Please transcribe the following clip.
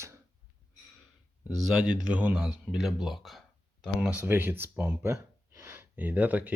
Ззаді двигуна біля блока. Там у нас вихід з помпи. І йде такий.